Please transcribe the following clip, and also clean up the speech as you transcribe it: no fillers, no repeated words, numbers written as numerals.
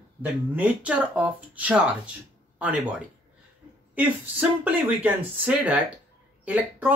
The nature of charge on a body. If simply we can say that electron.